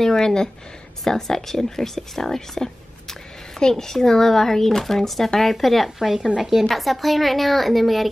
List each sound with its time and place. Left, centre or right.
0.0 s a woman's voice: centre
6.1 s a woman's voice: centre
6.7 s a woman's voice: centre